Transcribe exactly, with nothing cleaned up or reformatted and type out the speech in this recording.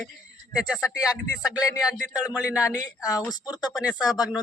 त्याच्यासाठी अगदी सगळ्यांनी अगदी तळमळीनं आणि अ, उत्स्फूर्तपणे सहभाग नोंद.